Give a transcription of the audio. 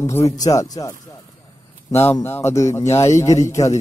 സംഭവിച്ചാൽ നാം അത് ന്യായീകരിക്കാതിരിക്കുക.